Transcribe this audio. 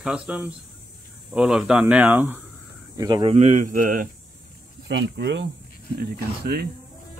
Kustomz. All I've done now is I've removed the front grille, as you can see.